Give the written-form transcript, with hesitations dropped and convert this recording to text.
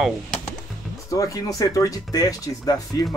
Estou aqui no setor de testes da firma.